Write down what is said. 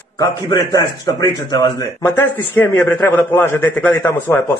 Kaki bre test, šta pričate vas dve? Ma test iz hemije bre, treba da polaže dete, gledaj tamo svoje posle.